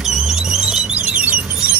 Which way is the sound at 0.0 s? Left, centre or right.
Centre.